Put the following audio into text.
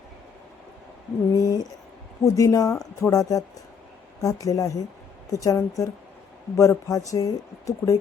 मी पुदिना थोडा त्यात घातलेला आहे. त्याच्यानंतर बर्फाचे तुकडे.